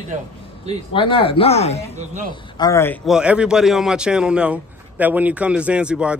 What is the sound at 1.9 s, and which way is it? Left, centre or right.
Speech, right.